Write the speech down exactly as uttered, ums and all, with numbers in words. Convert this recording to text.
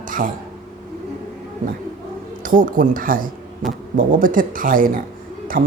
ไทย นะ โทษคนไทยนะบอกว่าประเทศไทยนะทำ